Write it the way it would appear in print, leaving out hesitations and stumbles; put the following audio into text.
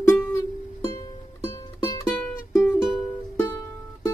(no speech)